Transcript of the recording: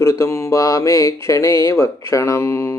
శ్రుతుం వామే క్షణే వక్షణం.